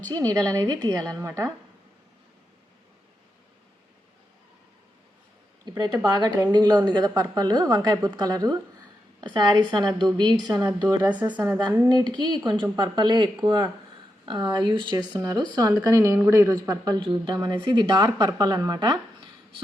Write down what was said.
నీడలు అనేది తీయాలన్నమాట. ఇప్పుడైతే బాగా ట్రెండింగ్లో ఉంది కదా పర్పల్, వంకాయ పూత కలరు. శారీస్ అనద్దు, బీడ్స్ అనద్దు, డ్రెస్సెస్ అనద్దు, అన్నిటికీ కొంచెం పర్పలే ఎక్కువ యూజ్ చేస్తున్నారు. సో అందుకని నేను కూడా ఈరోజు పర్పల్ చూద్దామనేసి, ఇది డార్క్ పర్పల్ అనమాట.